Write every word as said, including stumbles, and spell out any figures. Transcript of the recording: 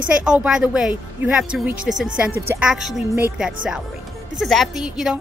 Say, oh, by the way, you have to reach this incentive to actually make that salary. This is after, you know,